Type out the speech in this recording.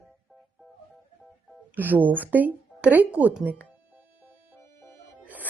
Жовтий трикутник.